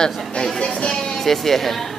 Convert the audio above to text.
谢谢。